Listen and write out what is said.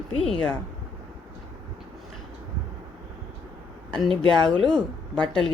ఇక అన్ని బ్యాగులు బట్టలు.